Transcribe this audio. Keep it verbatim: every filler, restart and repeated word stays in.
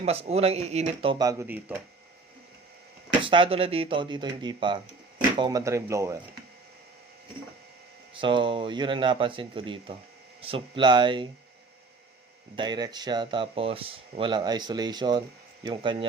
Mas unang iinit to bago dito. Tostado na dito, dito hindi pa. Hindi pa umandar yung blower. So, yun ang napansin ko dito. Supply, direct siya, tapos walang isolation. Yung kanya.